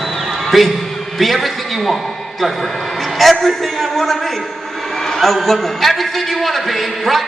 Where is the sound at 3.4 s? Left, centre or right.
Centre.